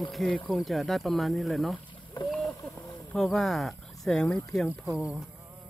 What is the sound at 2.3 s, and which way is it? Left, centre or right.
Boat, centre.